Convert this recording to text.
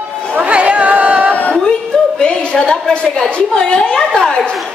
Ohayou! Muito bem, já dá pra chegar de manhã e à tarde.